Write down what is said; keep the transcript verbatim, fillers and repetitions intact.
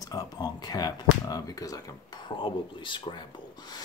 Up on cap, uh, because I can probably scramble.